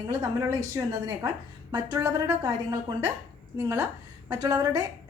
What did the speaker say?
നിങ്ങൾ തമ്മിലുള്ള ഇഷ്യൂ എന്നതിനേക്കാൾ മറ്റുള്ളവരുടെ കാര്യങ്ങൾ കൊണ്ട് നിങ്ങൾ മറ്റുള്ളവരുടെ